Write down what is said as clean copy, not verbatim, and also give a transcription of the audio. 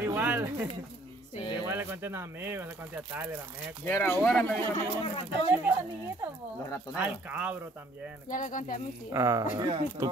Igual. Sí. Igual le conté a unos amigos, le conté a Tyler, a Meco. Y era hora, me dijo amigo. Los ratoneros. Al cabro también. Ya le conté a mis hijos. Ah, tu